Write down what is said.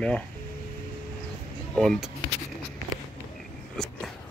Mehr. Und.